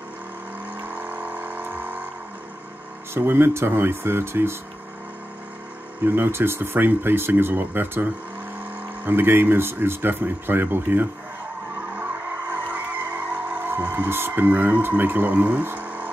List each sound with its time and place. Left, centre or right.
0.7 s a sound: right
3.2 s speech: right
6.0 s speech: right
12.4 s music: right